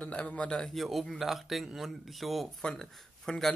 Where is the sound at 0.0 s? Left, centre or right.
Left.